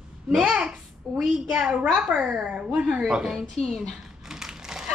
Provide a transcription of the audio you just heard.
Next, we got Rapper 119.